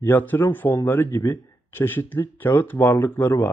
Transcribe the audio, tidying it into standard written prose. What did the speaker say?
Yatırım fonları gibi çeşitli kağıt varlıkları var.